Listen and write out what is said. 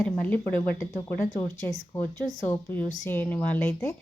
మళ్ళీ పొడి బట్టతో కూడా తుడిచేసుకోవచ్చు సోపు యూస్ చేయని వాళ్ళైతే.